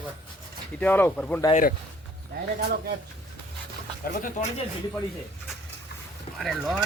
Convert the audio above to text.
ઈટે વાળો ભરપૂર direct. Direct આલો કેચ. ઘરમાં તો તોડી જાય, ઢીલી પડી છે. અરે લો.